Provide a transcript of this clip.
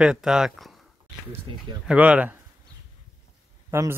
Espetáculo. Agora vamos.